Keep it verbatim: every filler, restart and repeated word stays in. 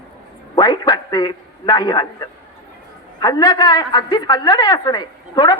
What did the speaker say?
वाईट वाटते, नाही हल्लं. हल्लं काय, अगदीच हल्लं नाही असं नाही, थोडं.